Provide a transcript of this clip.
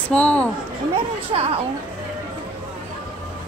Mo. Eh, meron siya, ah, oh.